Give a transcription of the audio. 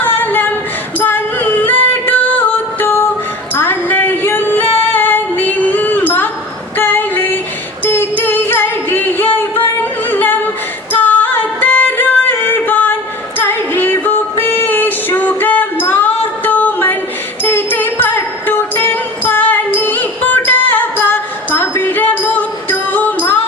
വന്നെടുത്തു അലയുന്ന നിൻ മക്കളെ തിഥിയഴിയ വണ്ണം കാത്തരുൾവാൻ കഴിവു പേശുക മാർത്തോമൻ. തിഥി പട്ടുടൻ പണി പുടവ പവിഴമുത്തു.